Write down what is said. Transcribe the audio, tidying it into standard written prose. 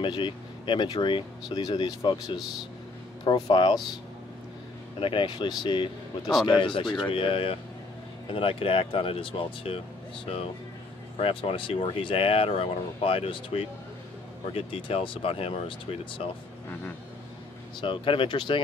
Imagery. So these are these folks' profiles, and I can actually see what this guy is actually tweeting. Yeah. And then I could act on it as well too. So perhaps I want to see where he's at, or I want to reply to his tweet, or get details about him or his tweet itself. So kind of interesting.